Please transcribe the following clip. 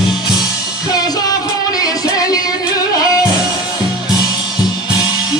可是狐狸谁一日。